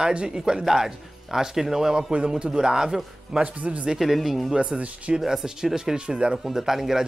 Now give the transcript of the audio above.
E qualidade. Acho que ele não é uma coisa muito durável, mas preciso dizer que ele é lindo. Essas tiras que eles fizeram com detalhe em